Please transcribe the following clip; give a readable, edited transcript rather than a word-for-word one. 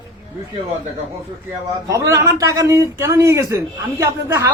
20 টাকা বাদ দেখা, 25 টাকা বাদ। খবর আমার টাকা নিয়ে কেন নিয়ে গেছেন? আমি কি আপনাদের?